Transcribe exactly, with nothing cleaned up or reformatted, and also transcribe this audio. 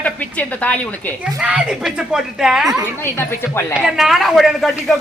பிச்சை இந்த தாலி உனக்கு. என்னடி பிச்சை போட்டுட்ட? என்ன என்ன பிச்சை போடல? என் நானா ஓடி கட்டிக்கோ.